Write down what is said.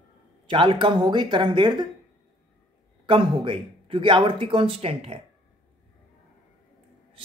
चाल कम हो गई, तरंग दैर्ध्य कम हो गई, क्योंकि आवृत्ति कांस्टेंट है।